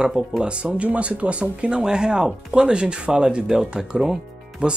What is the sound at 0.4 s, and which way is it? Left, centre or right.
Speech, centre.